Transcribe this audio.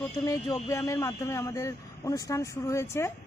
প্রথমে যোগব্যায়ামের মাধ্যমে আমাদের অনুষ্ঠান শুরু হয়েছে।